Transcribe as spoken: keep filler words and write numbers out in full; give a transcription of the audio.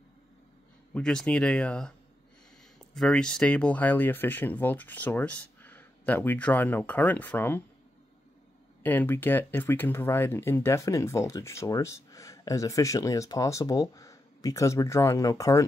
We just need a uh, very stable, highly efficient voltage source that we draw no current from, and we get, if we can provide an indefinite voltage source as efficiently as possible, because we're drawing no current.